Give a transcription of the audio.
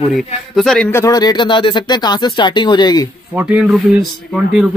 पूरी। तो सर इनका थोड़ा रेट का अंदाजा दे सकते हैं, कहाँ से स्टार्टिंग हो जाएगी? 14 rupees, 20 rupees.